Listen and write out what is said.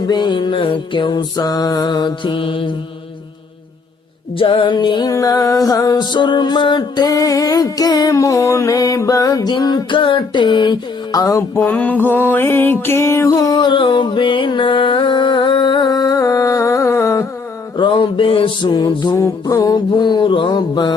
না কেউ সাথী। জানি না হাসর মাঠে কে মনে বাদিন কাটে, আপন হয়ে কেহ রবে না, রবে শুধু প্রভু রবা।